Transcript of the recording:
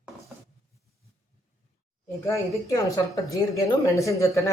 ಈಗ ಇದಕ್ಕೆ ಒಂದು ಸ್ವಲ್ಪ ಜೀರಿಗೆನೂ ಮೆಣಸಿನ ಜೊತೆನೇ.